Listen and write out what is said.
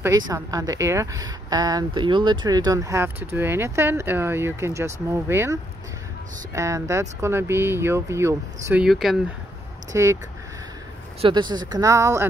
Space on the air, and you literally don't have to do anything. You can just move in, and that's gonna be your view. So you can take, so this is a canal, and